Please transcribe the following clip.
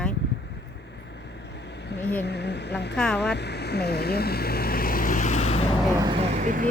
มีเห็นหลังคาวัดเหนืออยู่ แดงแดงปิด